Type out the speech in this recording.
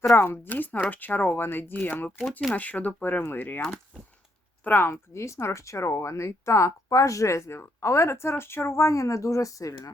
Трамп дійсно розчарований діями Путіна щодо перемир'я. Трамп дійсно розчарований. Так, паж жезлів. Але це розчарування не дуже сильне.